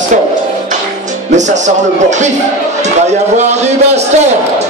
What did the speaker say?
Baston. Mais ça sent le bourre-pif. Va y avoir du baston.